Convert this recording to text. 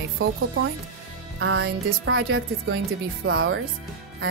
Focal point. In this project it's going to be flowers.